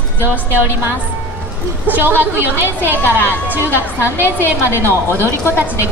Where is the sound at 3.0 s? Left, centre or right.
Left.